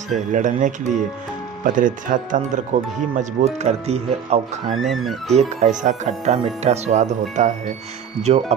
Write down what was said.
से लड़ने के लिए प्रतिरक्षा तंत्र को भी मजबूत करती है और खाने में एक ऐसा खट्टा मीठा स्वाद होता है जो।